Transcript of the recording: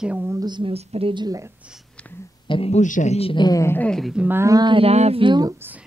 Que é um dos meus prediletos. É pujante, né? É incrível. Maravilhoso.